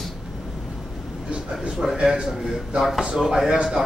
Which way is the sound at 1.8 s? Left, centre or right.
Centre.